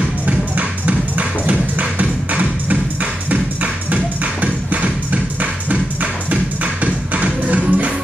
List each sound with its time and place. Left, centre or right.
0.3 s music: right